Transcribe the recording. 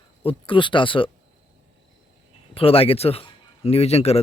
उत्कृष्ट असं फळबागेचं नियोजन करत.